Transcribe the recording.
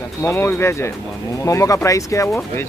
मोमो भी वेज है। मोमो का प्राइस क्या है वो? वेज।